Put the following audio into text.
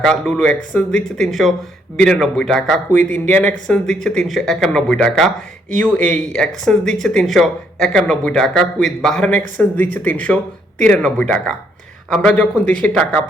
লুলু এক্সচেঞ্জ দিচ্ছে 392 টাকা, Kuwait Indian exchange দিচ্ছে 391 টাকা, ইউএই এক্সচেঞ্জ দিচ্ছে 391 টাকা, Kuwait Bahrain exchange দিচ্ছে 393 টাকা। আমরা যখন দেশে টাকা